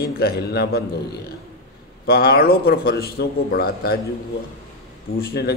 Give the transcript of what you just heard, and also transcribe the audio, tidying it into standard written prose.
का हिलना बंद हो गया। पहाड़ों पर फरिश्तों को बड़ा ताज्जुब हुआ, पूछने लगे।